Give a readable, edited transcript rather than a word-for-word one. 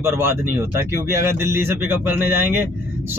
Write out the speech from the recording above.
बर्बाद नहीं होता, क्योंकि अगर दिल्ली से पिकअप करने जाएंगे।